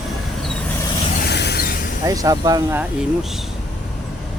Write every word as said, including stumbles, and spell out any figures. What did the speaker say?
Ay, Sabang uh, Imus.